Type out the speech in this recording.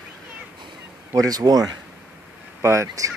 What is war? But